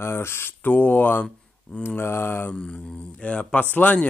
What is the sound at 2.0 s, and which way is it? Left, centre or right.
Mantra, left.